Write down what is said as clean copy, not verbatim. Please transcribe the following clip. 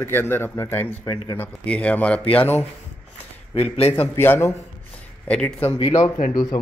के अंदर अपना टाइम स्पेंड करना। ये है हमारा piano. Will play some piano, edit some vlogs and do some.